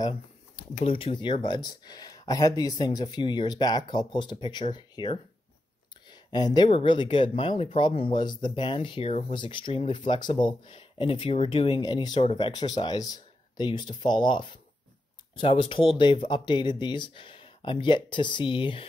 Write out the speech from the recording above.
Bluetooth earbuds. I had these things a few years back. I'll post a picture here. And they were really good. My only problem was the band here was extremely flexible, and if you were doing any sort of exercise, they used to fall off. So I was told they've updated these. I'm yet to see